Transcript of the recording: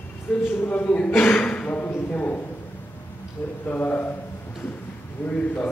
Следующее упражнение на ту же тему — это вы.